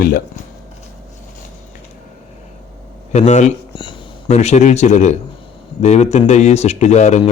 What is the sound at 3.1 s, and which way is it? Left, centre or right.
Speech, left.